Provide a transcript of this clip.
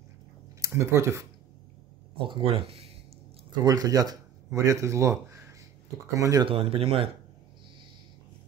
Мы против алкоголя. Алкоголь — это яд, вред и зло. Только командир этого не понимает.